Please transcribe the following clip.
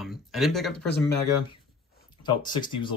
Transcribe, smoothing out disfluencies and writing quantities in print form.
I didn't pick up the Prizm Mega. Felt 60 was a